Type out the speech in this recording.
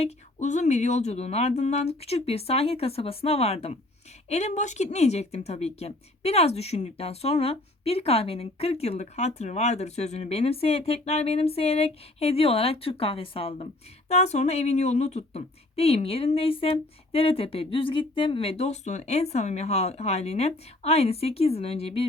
Uzun bir yolculuğun ardından küçük bir sahil kasabasına vardım. Elim boş gitmeyecektim tabii ki. Biraz düşündükten sonra bir kahvenin 40 yıllık hatırı vardır sözünü tekrar benimseyerek hediye olarak Türk kahvesi aldım. Daha sonra evin yolunu tuttum. Deyim yerindeyse dere tepe düz gittim ve dostluğun en samimi haline aynı 8 yıl önce bir